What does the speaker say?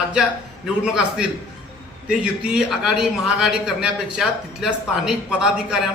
ज्या निवडणूक असतील ते युती, आघाडी, महाआघाडी करण्यापेक्षा तिथल्या स्थानिक पदाधिकाऱ्यांना.